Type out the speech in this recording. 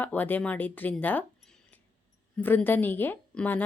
ವಧೆ ಮಾಡಿದ್ರಿಂದ ವೃಂದನಿಗೆ ಮನ.